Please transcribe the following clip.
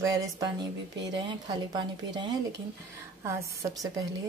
Virus पानी भी P रहे हैं, खाली पानी पी रहे हैं, लेकिन आज सबसे पहले।